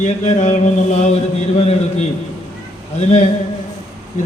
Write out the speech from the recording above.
കാരാകണമെന്നുള്ള ആ ഒരു തീരുമാനം എടുക്കുകയും അതിനെ.